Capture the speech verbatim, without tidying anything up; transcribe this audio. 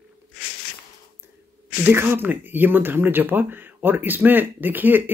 तो देखा आपने, ये मंत्र हमने जपा और इसमें देखिए।